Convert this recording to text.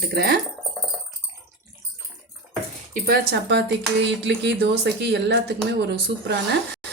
எடுக்கிறேன். இப்போ சப்பாத்திக்கு, இட்லிக்கு, தோசைக்கு எல்லாத்துக்குமே ஒரு சூப்பரான